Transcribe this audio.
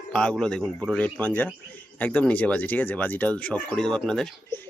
পাগুলো দেখুন পুরো রেড পাঞ্জা, একদম নিচে বাজি, ঠিক আছে। বাজিটাও সব করে দেবো আপনাদের।